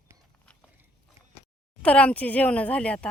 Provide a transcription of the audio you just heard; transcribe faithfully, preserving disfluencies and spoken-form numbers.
तर आमची जेवणं झाली आता.